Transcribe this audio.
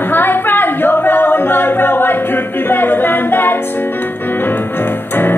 Highbrow, your brow and my brow, what could be better than that?